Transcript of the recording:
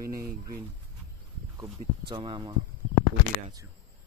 नै ग्रिनको बिचमा म उभिरहेको छु।